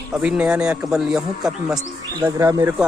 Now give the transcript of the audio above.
अभी नया नया कवर लिया हूँ, काफ़ी मस्त लग रहा है मेरे को।